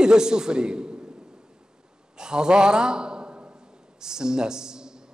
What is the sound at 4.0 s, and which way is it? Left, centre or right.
Speech, centre.